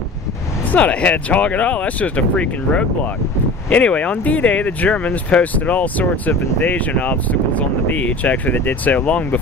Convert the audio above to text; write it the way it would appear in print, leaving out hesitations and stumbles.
It's not a hedgehog at all, that's just a freaking roadblock. Anyway, on D-Day, the Germans posted all sorts of invasion obstacles on the beach. Actually, they did so long